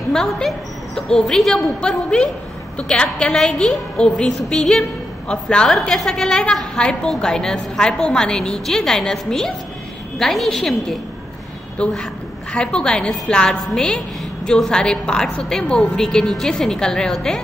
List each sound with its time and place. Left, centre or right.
0.1 s a woman's voice: centre
11.8 s a woman's voice: centre